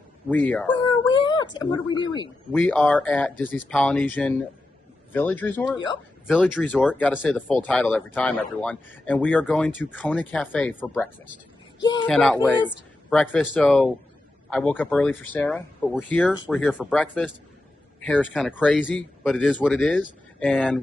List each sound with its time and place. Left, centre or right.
0.3 s speech: centre
0.7 s speech: centre
2.5 s speech: centre
12.1 s speech: centre